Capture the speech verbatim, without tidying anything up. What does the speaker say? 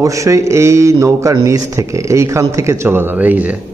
অবশ্যই এই নৌকার নিচ থেকে, এইখান থেকে চলে যাবে। এই যে।